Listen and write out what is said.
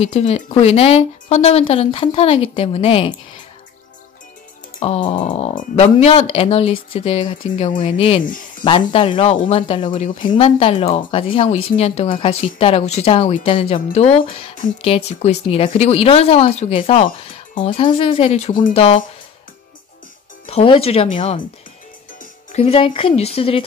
비트코인의 펀더멘탈은 탄탄하기 때문에 몇몇 애널리스트들 같은 경우에는 1만 달러, 5만 달러, 그리고 100만 달러까지 향후 20년 동안 갈 수 있다라고 주장하고 있다는 점도 함께 짚고 있습니다. 그리고 이런 상황 속에서 상승세를 조금 더 더해주려면 굉장히 큰 뉴스들이